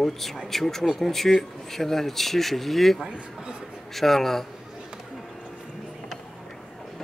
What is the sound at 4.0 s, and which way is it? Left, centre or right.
Speech, centre.